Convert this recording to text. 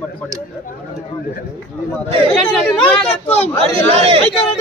నాయకత్వం.